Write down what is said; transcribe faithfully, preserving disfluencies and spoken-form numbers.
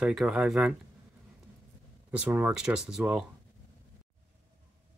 Tyco HyVent. This one works just as well.